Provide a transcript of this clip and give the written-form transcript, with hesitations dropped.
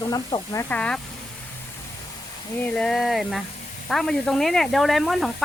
ตรงน้ำตกนะครับ นี่เลยมาป้ามาอยู่ตรงนี้เนี่ยโดเรมอนของ